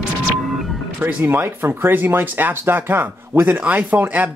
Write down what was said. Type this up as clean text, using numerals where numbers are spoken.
Crazy Mike from CrazyMikesApps.com with an iPhone app.